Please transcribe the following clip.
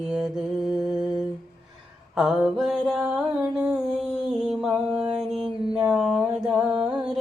അവരാണ് ഈമാനിന്നാധാരം.